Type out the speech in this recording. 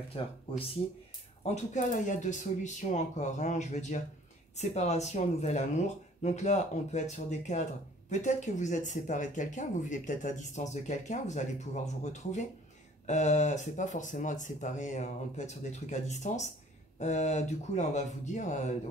Aussi. En tout cas, là, il y a deux solutions encore, hein, je veux dire, séparation, nouvel amour. Donc là, on peut être sur des cadres. Peut-être que vous êtes séparé de quelqu'un, vous vivez peut-être à distance de quelqu'un, vous allez pouvoir vous retrouver. C'est pas forcément être séparé, hein, on peut être sur des trucs à distance. Du coup, là, on va vous dire,